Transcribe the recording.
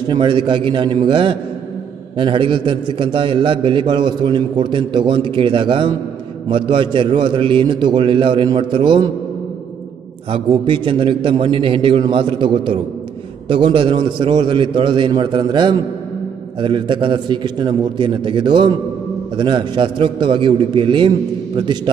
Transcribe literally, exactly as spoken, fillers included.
ಮಾಡಿದ್ದಕ್ಕಾಗಿ ನಾನು ನಿಮ್ಗೆ ನನ್ನ ಹಡಗಲ್ಲಿ ತರಿಸಿಕ್ಕಂಥ ಎಲ್ಲ ಬೆಲೆ ಬಾಳುವ ವಸ್ತುಗಳು ನಿಮ್ಗೆ ಕೊಡ್ತೇನೆ ತಗೋ ಅಂತ ಕೇಳಿದಾಗ ಮಧ್ವಾಚಾರ್ಯರು ಅದರಲ್ಲಿ ಏನೂ ತಗೊಳ್ಳಿಲ್ಲ. ಅವ್ರು ಏನು ಮಾಡ್ತಾರೆ, ಆ ಗೋಪಿ ಚಂದನಯುಕ್ತ ಮಣ್ಣಿನ ಹೆಂಡೆಗಳನ್ನು ಮಾತ್ರ ತಗೋತಾರೆ. ತಗೊಂಡು ಅದನ್ನು ಒಂದು ಸರೋವರದಲ್ಲಿ ತೊಳೆದು ಏನು ಮಾಡ್ತಾರೆ ಅಂದ್ರೆ ಅದರಲ್ಲಿರ್ತಕ್ಕಂಥ ಶ್ರೀಕೃಷ್ಣನ ಮೂರ್ತಿಯನ್ನು ತೆಗೆದು ಅದನ್ನು ಶಾಸ್ತ್ರೋಕ್ತವಾಗಿ ಉಡುಪಿಯಲ್ಲಿ ಪ್ರತಿಷ್ಠಾ.